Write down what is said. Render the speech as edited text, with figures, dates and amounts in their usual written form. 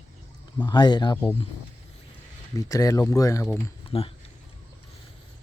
มาให้นะครับผม มีเตรลมด้วยนะครับผมนะ